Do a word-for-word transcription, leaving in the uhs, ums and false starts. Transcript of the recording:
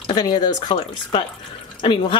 of any of those colors, but I mean, we'll have